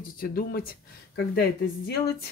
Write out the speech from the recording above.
Будете думать, когда это сделать.